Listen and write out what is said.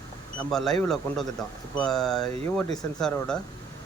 நம்ம லைவில் கொண்டு வந்துட்டோம். இப்போ யூஓடி சென்சாரோட.